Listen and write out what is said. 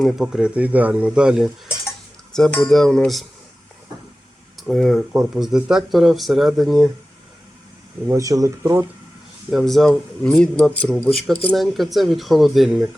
Не покритий. Ідеально. Далі це буде у нас корпус детектора, всередині, значить, електрод. Я взяв мідна трубочка тоненька, це від холодильника.